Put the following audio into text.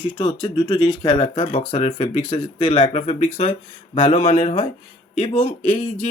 বৈশিষ্ট্য হচ্ছে দুটো জিনিস খেয়াল রাখতে হয়, বক্সারের ফেব্রিক্সটা যাতে লাইক্রা ফেব্রিক্স হয়, ভালো মানের হয়, এবং এই যে